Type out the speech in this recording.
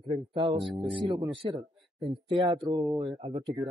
Entrevistados que sí lo conocieron en teatro, Alberto.